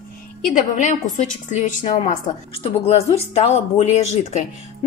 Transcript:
И добавляем кусочек сливочного масла, чтобы глазурь стала более жидкой.